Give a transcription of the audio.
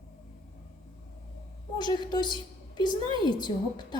Може, хтось впізнає цього птаха?